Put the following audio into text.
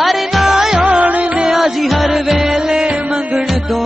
ना आउण नियाज़ी हर वेले मंगण।